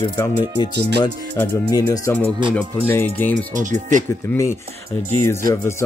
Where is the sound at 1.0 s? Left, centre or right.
Centre.